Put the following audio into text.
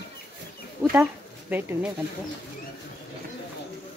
उता भेट हुने भनेको।